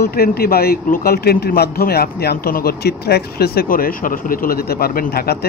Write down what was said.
ট্রেনটি বা এই লোকাল ট্রেনটির মাধ্যমে আপনি আন্তনগর চিত্রা এক্সপ্রেসে করে সরাসরি চলে যেতে পারবেন ঢাকাতে।